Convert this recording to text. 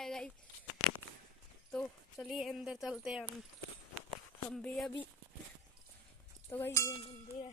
Guys. तो चलिए अंदर चलते हैं हम भी अभी। तो गाइस ये मंदिर है।